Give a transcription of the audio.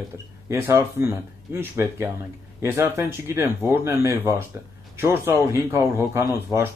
Ես հարցնում եմ՝ ի՞նչ պետք է անենք։ Ես արդեն չգիտեմ՝ որն է մեր վաշտը։ 400-500 հոգանոց վաշտ։